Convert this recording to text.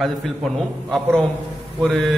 அது ஃபில் பண்ணுவோம். அப்புறம் ஒரு